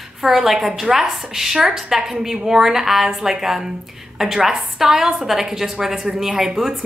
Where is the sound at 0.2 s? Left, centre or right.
Centre.